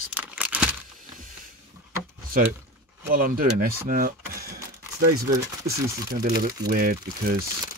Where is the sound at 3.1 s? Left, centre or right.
Right.